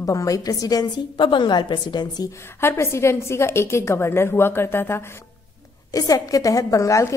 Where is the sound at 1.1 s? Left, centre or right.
Left.